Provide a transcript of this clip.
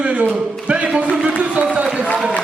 Veriyorum. Beykoz'un bütün sosyal tesisleri.